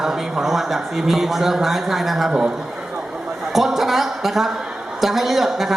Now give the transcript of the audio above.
มีของรางวัลจาก CP เซอร์ไพรส์ใช่นะครับผม คนชนะนะครับ จะให้เลือกนะครับ